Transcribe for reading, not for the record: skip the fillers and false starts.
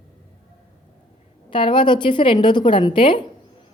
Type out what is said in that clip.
తర్వాత వచ్చేసి రెండోది కూడా అంతే.